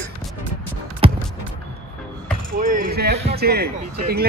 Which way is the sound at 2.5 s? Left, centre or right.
Right.